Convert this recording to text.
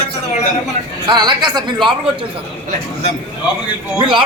Sir, అలా కాదు sir, మీరు లోపలికి వచ్చారు సార్. మీరు.